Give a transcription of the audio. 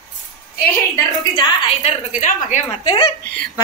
ए इधर रुक जा, इधर रुक जा, भगे मत।